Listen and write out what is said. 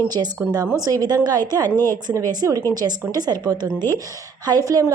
చేసుకుందాము. సో ఈ విధంగా అయితే అన్ని ఎగ్స్ని వేసి ఉడికించేసుకుంటే సరిపోతుంది. హై ఫ్లేమ్లో.